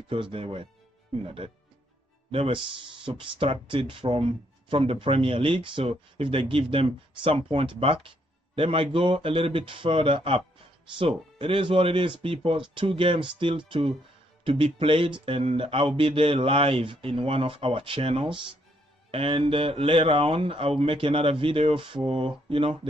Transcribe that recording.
Because they were, you know, they were subtracted from the Premier League. So if they give them some point back, they might go a little bit further up. So it is what it is, people. Two games still to be played, and I'll be there live in one of our channels. And later on, I'll make another video for, you know, the